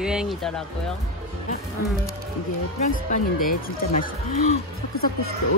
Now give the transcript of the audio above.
유행이더라고요. 이게 프랑스 빵인데 진짜 맛있어. 사쿠사쿠.